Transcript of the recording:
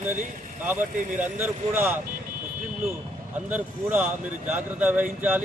కాబట్టి మీరందరూ కూడా ముస్లింలు అందరూ కూడా మీరు జాగ్రత్త వహించాలి.